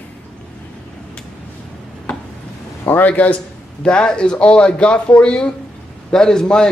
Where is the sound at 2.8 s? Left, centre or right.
Left.